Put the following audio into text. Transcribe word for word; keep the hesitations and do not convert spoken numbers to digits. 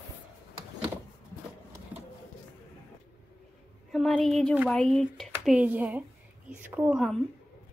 हमारे ये जो वाइट पेज है इसको हम।